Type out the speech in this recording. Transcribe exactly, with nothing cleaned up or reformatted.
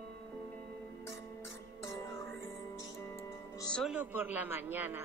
Solo por la mañana.